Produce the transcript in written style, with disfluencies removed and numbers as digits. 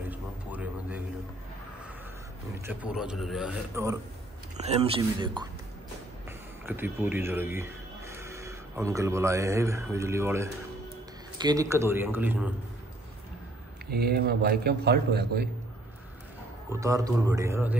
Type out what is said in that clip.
इसमें पूरे में देख लो, नीचे पूरा जल रहा है। और MCB देखो कितनी पूरी जल गई। अंकल बुलाए हैं बिजली वाले। क्या दिक्कत हो रही है अंकल इसमें? ये मैं भाई क्यों फॉल्ट होया कोई? वो तार तूर बड़े हैं।